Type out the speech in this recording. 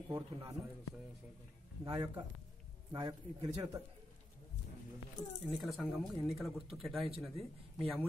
కోరుతున్నాను. నా యొక్క గెలిచిన ఎన్నికల సంఘము ఎన్నికల గుర్తు కేటాయించినది మీ అమూల్య.